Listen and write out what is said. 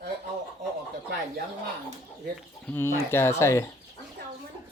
เอาออกจากป้ายเหลืองมาเฮ็ด แกใส่